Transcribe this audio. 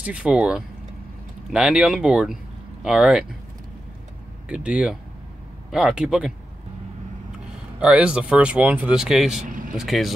64. 90 on the board. All right. Good deal. All right, keep looking. All right, this is the first one for this case. This case is